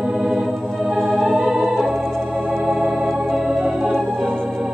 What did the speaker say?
(no speech)